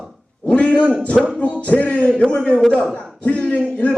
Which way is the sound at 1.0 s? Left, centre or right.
Left.